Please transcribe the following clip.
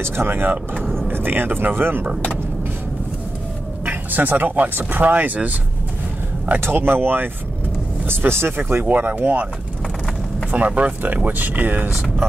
Is coming up at the end of November. Since I don't like surprises, I told my wife specifically what I wanted for my birthday, which is